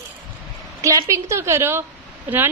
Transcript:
Clapping तो करो।